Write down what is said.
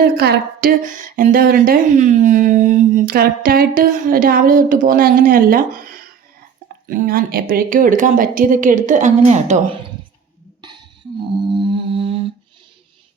Correct എന്താ പറയണ്ടേ, കറക്റ്റായിട്ട് രാവിലെ തൊട്ട് പോകുന്ന അങ്ങനെയല്ല. ഞാൻ എപ്പോഴേക്കോ എടുക്കാൻ പറ്റിയതൊക്കെ എടുത്ത് അങ്ങനെയാണ് കേട്ടോ.